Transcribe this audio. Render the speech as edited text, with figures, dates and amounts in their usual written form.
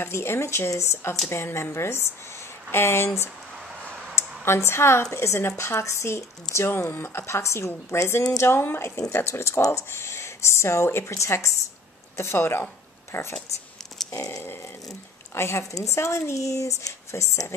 Have the images of the band members, and on top is an epoxy dome, epoxy resin dome, I think that's what it's called. So it protects the photo. Perfect. And I have been selling these for 7.